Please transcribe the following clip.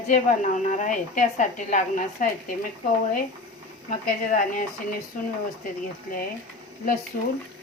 जे बनवणार आहे त्यासाठी लागणार साहित्य, मी कवळे मक्याचे दाणे असे निसून व्यवस्थित घेतले आहे, लसूण.